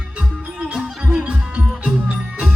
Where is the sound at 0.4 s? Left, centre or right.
Right.